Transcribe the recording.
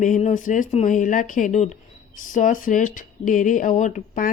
બહેનો શ્રેષ્ઠ મહિલા ખેડૂત, 100 શ્રેષ્ઠ ડેરી એવોર્ડ.